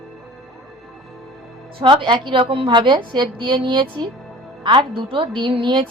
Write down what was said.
সব একই রকমভাবে শেপ দিয়ে নিয়েছি। আর দুটো ডিম নিয়েছি।